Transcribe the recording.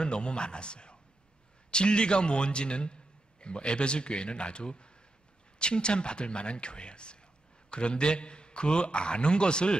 너무 많았어요. 진리가 뭔지는 에베소 교회는 아주 칭찬받을 만한 교회였어요. 그런데 그 아는 것을